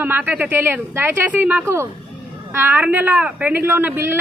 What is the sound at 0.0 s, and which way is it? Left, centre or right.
A man's voice, right.